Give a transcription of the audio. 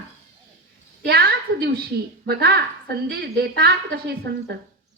त्याच दिवशी बघा संदेश देतात कसे संत.